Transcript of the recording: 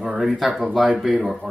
or any type of live bait or